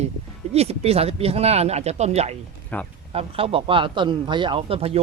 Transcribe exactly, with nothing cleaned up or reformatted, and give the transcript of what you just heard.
ยี่สิบปีสามสิบปีข้างหน้าเนี่ยอาจจะต้นใหญ่ ครับ ครับเขาบอกว่าต้นพะเยาต้นพะยู